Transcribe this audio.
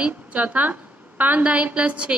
चौथा, 5 दहाई प्लस 6।